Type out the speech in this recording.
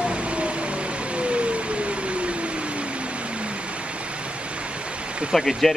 It's like a jet